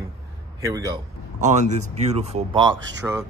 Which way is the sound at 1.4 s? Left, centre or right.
Right.